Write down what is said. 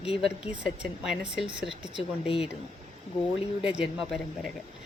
ഗീവർഗീസച്ചൻ മനസ്സിൽ സൃഷ്ടിച്ചുകൊണ്ടേയിരുന്നു ഗോളിയുടെ ജന്മപരമ്പരകൾ.